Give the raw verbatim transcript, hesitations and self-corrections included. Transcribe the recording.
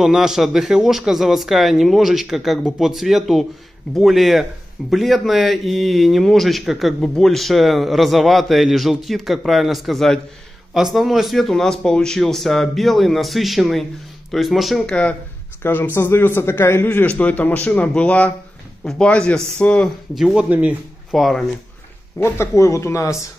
Наша ДХОшка заводская немножечко как бы по цвету более бледная и немножечко как бы больше розоватая или желтит, как правильно сказать. Основной свет у нас получился белый, насыщенный. То есть машинка, скажем, создается такая иллюзия, что эта машина была в базе с диодными фарами. Вот такой вот у нас.